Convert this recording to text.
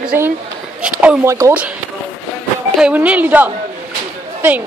Magazine. Oh my god. Okay, we're nearly done. Think.